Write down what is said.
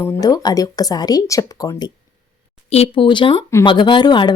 ఉందో అది ఒక్కసారి చెప్పుకోండి. ఈ పూజ మగవారు ఆడవారు.